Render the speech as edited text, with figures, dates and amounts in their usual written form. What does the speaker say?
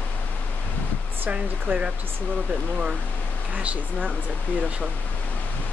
It's starting to clear up just a little bit more. Gosh, these mountains are beautiful.